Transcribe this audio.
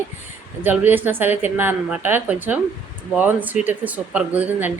జలుబు చేసినా సరే తిన్నాను అనమాట. కొంచెం బాగుంది స్వీట్ అయితే, సూపర్ కుదిరిందండి.